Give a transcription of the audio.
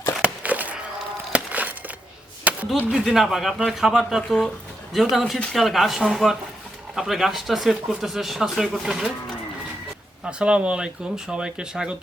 দুধ বৃদ্ধি না পাক, আপনার খাবারটা তো যেহেতু এখন শীতকাল, ঘাস সংকট, আপনার ঘাসটা সেভ করতেছে, সাশ্রয় করতেছে। আসসালামু আলাইকুম, সবাইকে স্বাগত।